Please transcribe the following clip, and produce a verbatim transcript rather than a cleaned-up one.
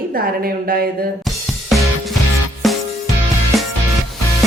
ധാരണയുണ്ടായത്.